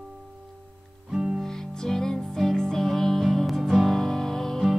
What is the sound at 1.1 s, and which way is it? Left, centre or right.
Music, centre.